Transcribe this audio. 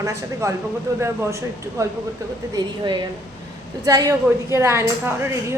ওনার সাথে গল্প করতে করতে বসো, একটু গল্প করতে করতে দেরি হয়ে গেল। তো যাই হোক, ওইদিকে রায়নের খাবারও রেডি।